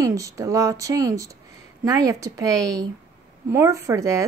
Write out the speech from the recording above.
The law changed. Now you have to pay more for this.